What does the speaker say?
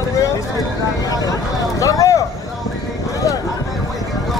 Turn around.